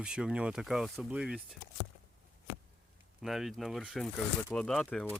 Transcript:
Що в нього така особливість. Навіть на вершинках закладати. От.